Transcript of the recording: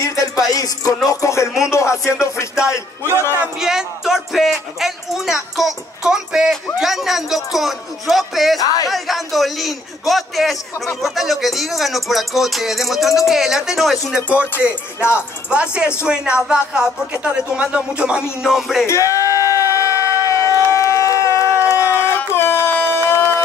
Del país, conozco el mundo haciendo freestyle. Yo también torpe en una compe, ganando con ropes, cargando lingotes. No me importa lo que diga, gano por acote, demostrando que el arte no es un deporte. La base suena baja porque está retumbando mucho más mi nombre. ¡Tiempo!